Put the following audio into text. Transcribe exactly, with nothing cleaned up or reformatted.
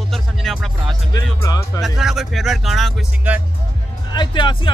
पुत्तर समझने, अपना भरा समझने। बिल्कुल भरा। ते तुसां कोई फेवरेट गाना, कोई सिंगर? इत्थे असी।